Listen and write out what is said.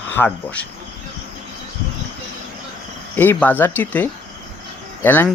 হাট বসে। এই বাজারটিতে এলাঙ্গী।